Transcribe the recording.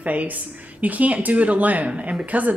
Face. You can't do it alone, and because of